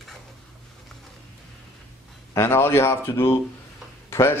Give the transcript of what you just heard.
And all you have to do, press.